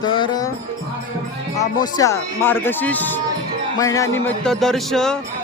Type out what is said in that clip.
तर अमावस्या मार्गशीर्ष महिन्यानिमित्त दर्श.